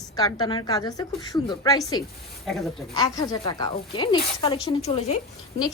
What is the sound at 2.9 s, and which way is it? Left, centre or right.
Speech, centre.